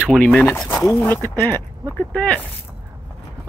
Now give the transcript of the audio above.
20 minutes. Oh, look at that. Look at that.